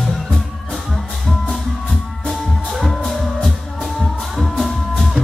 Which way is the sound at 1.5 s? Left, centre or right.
Centre.